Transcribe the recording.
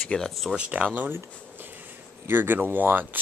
You get that source downloaded, you're going to want